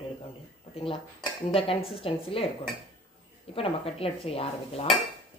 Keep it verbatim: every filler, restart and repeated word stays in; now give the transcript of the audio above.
எடுக்க முடியாது. பார்த்தீங்களா, இந்த கன்சிஸ்டன்சியில் இருக்கணும். இப்போ நம்ம கட்லெட் செய்ய ஆரம்பிக்கலாம்.